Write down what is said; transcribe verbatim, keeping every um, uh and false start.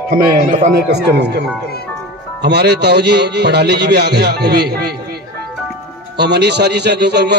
हमें बताने का कष्ट करेंगे। हमारे ताऊ जी पढ़ाली जी भी आ गए आपको भी, और मनीष शाह जी से जो करूंगा।